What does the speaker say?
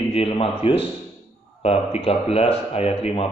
Injil Matius bab 13 ayat 15.